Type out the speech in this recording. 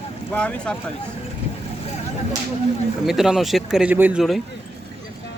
2228. मित्रांनो, शेतकऱ्याची बैलजोड आहे.